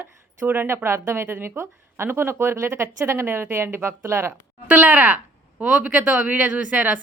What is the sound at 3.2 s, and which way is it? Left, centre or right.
A woman's voice, right.